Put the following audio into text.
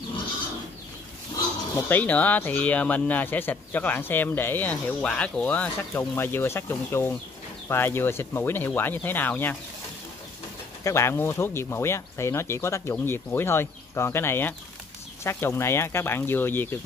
Một tí nữa thì mình sẽ xịt cho các bạn xem để hiệu quả của sát trùng mà vừa sát trùng chuồng và vừa xịt muỗi nó hiệu quả như thế nào nha. Các bạn mua thuốc diệt muỗi á, thì nó chỉ có tác dụng diệt muỗi thôi. Còn cái này á, sát trùng này á, các bạn vừa diệt được.